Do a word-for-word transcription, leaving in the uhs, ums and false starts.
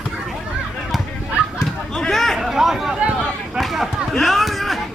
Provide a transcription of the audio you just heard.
OK! Ja, ja.